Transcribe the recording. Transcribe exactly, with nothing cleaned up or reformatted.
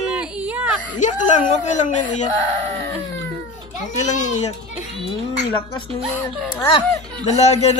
Iyak. Iyak lang, okay lang yan, iyak. Okay lang yung iyak. Hmm, lakas niya. Ah, dalaga.